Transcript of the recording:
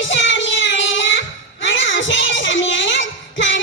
शामियाण्याला आणि अशा या शामियाण्यात.